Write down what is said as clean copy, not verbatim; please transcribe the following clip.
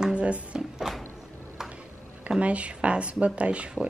Vamos assim. Fica mais fácil botar as folhas.